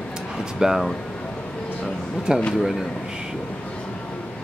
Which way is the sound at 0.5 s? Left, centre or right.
Centre.